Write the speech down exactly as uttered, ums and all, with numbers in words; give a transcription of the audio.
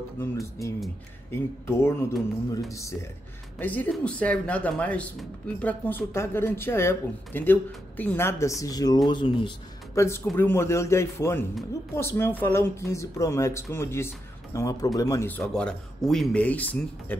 Em, em torno do número de série. Mas ele não serve nada mais para consultar a garantia Apple, entendeu? Não tem nada sigiloso nisso. Para descobrir o modelo de iPhone, eu posso mesmo falar um quinze Pro Max, como eu disse, não há problema nisso. Agora, o I M E I sim, é